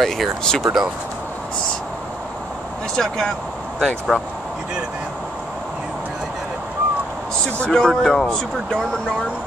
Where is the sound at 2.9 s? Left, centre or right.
Centre.